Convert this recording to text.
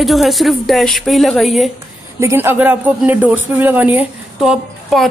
जो है सिर्फ डैश पे ही लगाई है, लेकिन अगर आपको अपने डोर्स पे भी लगानी है तो आप 5।